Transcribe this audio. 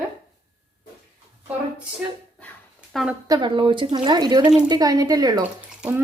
കുറച്ച് തണുത്ത വെള്ളം ഒഴിച്ച് നല്ല 20 മിനിറ്റ് കഴിഞ്ഞിട്ടല്ലേ ഉള്ളൂ.